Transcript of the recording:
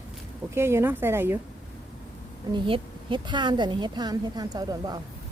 โอเคอยู่เนาะใส่ได้อยู่ อันนี้เห็ดถ่านจ้ะนี่เห็ดถ่าน เห็ดถ่านสาวอุดรบ่เอา